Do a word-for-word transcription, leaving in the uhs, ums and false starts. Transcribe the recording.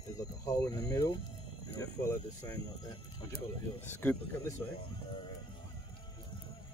There's like a hole in the middle, and it'll follow the same like that. Okay. Follow yours. Scoop. Come this way.